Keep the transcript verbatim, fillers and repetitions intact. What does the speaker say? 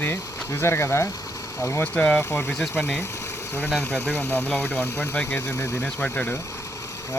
చూసారు కదా, almost four fishes పడినాయి. చూడండి, అది పెద్దగా ఉంది. అందులో ఒకటి one point five KG ఉంది, దినేష్ పట్టాడు.